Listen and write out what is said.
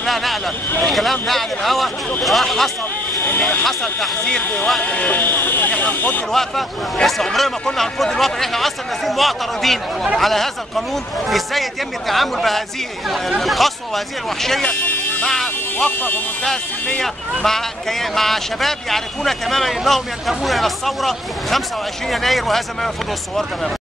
لها نقله، الكلام ده عن الهوى. حصل ان حصل تحذير بوقت ان إحنا نفض الوقفة، بس عمرنا ما كنا هنفض الوقفة، إحنا أصلا نازلين معترضين على هذا القانون. إزاي يتم التعامل بهذه القسوة وهذه الوحشية مع وقفه في منتهى السلمية، مع شباب يعرفون تماما انهم ينتمون إلى الثورة 25 يناير، وهذا ما يرفضه الثوار تماما.